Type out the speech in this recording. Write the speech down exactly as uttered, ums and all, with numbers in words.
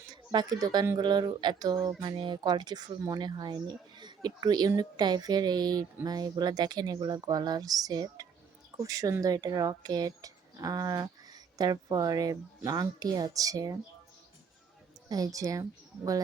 বাকি দোকানগুলোর এত মানে কোয়ালিটিফুল মনে হয়নি, একটু ইউনিক টাইপের এই এগুলা দেখেন, এগুলা গলার সেট খুব সুন্দর। এটা রকেট, তারপরে আংটি আছে, এই যে গলা।